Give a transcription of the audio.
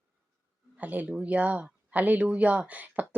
ஹல்லேலூயா, ஹல்லேலூயா. 10.